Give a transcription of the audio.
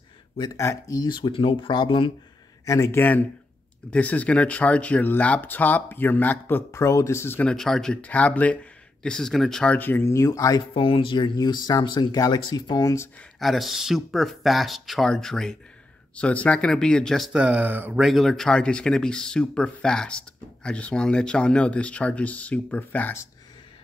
with at ease, with no problem. And again, this is gonna charge your laptop, your MacBook Pro. This is gonna charge your tablet. This is gonna charge your new iPhones, your new Samsung Galaxy phones at a super fast charge rate. So it's not gonna be just a regular charge. It's gonna be super fast. I just wanna let y'all know this charges super fast.